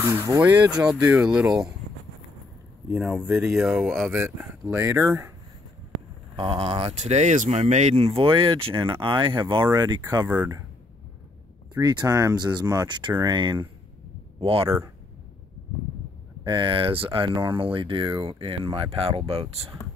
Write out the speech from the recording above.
Voyage. I'll do a little, video of it later. Today is my maiden voyage, and I have already covered 3 times as much terrain, water, as I normally do in my paddle boats.